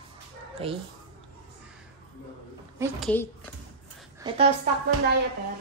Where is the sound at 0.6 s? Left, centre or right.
Centre.